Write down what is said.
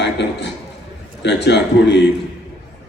काय करतात त्याची आठवण येईल.